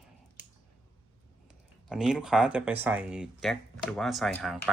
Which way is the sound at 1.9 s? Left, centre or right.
Centre.